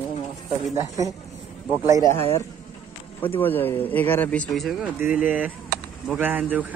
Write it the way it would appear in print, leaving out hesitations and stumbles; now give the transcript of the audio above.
मस्त बिदा भोक लागिरहेको यार। कति बज्यो? 11:20 भइसक्यो। दिदीले भोक लाग्यो।